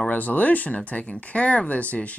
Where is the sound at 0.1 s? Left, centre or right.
Left.